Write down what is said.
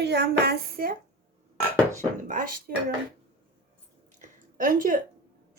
Ben size. Şimdi başlıyorum. Önce